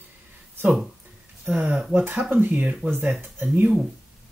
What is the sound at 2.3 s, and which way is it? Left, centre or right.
Speech, right.